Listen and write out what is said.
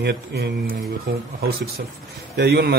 In your home house itself. Yeah, even my